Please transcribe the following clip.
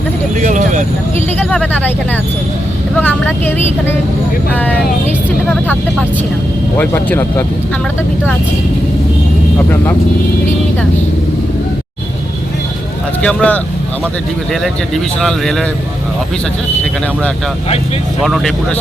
কাছে ইলিগালভাবে তারা এখানে আছে এবং আমরা কেউই এখানে নিশ্চিন্তভাবে থাকতে পারছি না। ভয় পাচ্ছেন আপনাকে? আমরা তো ভীত আছি। আপনার নাম? রিমনি দাস। আজকে আমরা আমাদের রেলের যে divisional railway office আছে, সেখানে আমরা একটা গণ ডেপুটেশন।